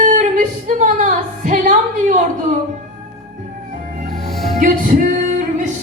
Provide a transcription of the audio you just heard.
Müslümana selam diyordu. Götür.